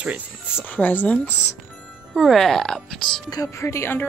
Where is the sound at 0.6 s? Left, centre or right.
Left.